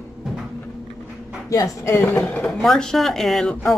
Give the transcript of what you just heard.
Yes, and Marsha and, oh,